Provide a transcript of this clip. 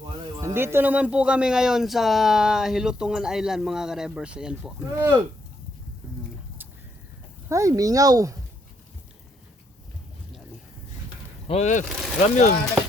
Nandito naman po kami ngayon sa Hilutungan Island, mga ka-rivers. Ayan po. Ay, mingaw. Oh, yes. Ramyun.